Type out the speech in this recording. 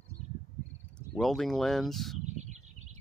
Welding lens.